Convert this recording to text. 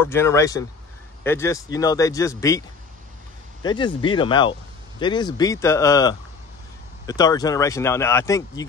Generation. It just, you know, they just beat them out. They just beat the third generation out. Now, I think you